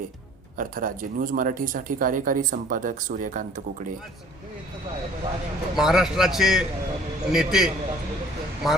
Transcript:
Arthrajya news मराठीसाठी कार्यकारी संपादक सूर्यकांत कुकडे. महाराष्ट्राचे नेते.